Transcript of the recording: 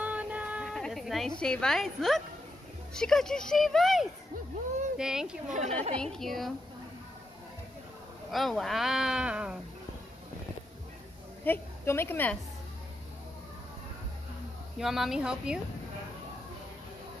Mona. That's nice shave ice. Look, she got you shave ice. Thank you, Mona. Thank you. Oh, wow. Hey, don't make a mess. You want mommy help you?